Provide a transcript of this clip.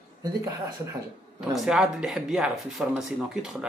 هذيك أحسن حاجة. Donc ساعات اللي يحب يعرف ال pharmacie donc يدخل.